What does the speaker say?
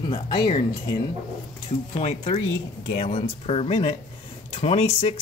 In the Ironton, 2.3 gallons per minute, 26